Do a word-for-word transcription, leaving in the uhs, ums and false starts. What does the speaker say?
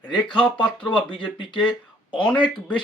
রেখা পাত্র বা বিজেপিকে অনেক বেশি।